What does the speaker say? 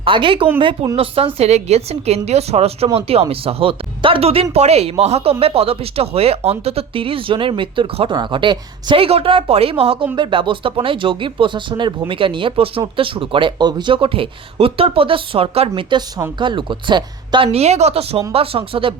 আগেই কুম্ভে পুণ্যস্নান সেরে গিয়েছেন কেন্দ্রীয় স্বরাষ্ট্রমন্ত্রী অমিত শাহ। তার দুদিন পরেই মহাকুম্ভে পদপিষ্ট হয়ে অন্তত 30 জনের মৃত্যুর ঘটনা ঘটে। সেই ঘটনার পরেই মহাকুম্ভের ব্যবস্থাপনায় যোগী প্রশাসনের ভূমিকা নিয়ে প্রশ্ন উঠতে শুরু করে। অভিযোগ ওঠে, উত্তরপ্রদেশ সরকার মৃতের সংখ্যা লুকোচ্ছে। তা নিয়ে গত সোমবার সংসদে।